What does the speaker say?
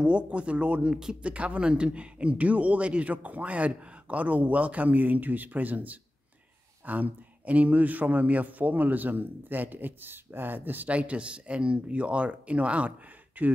Walk with the Lord and keep the covenant and do all that is required, God will welcome you into his presence. And he moves from a mere formalism that it's the status and you are in or out, to